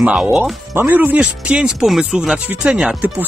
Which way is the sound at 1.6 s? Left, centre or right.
Centre.